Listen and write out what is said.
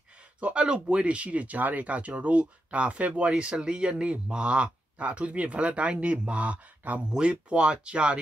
ဆိုတော့အဲ့လိုပွဲတွေရှိတဲ့ကြားတွေကကျွန်တော်တို့ဒါ February 14ရက်နေ့မှာဒါအထူးသဖြင့် Valentine နေ့မှာဒါမွေးဖွားကြ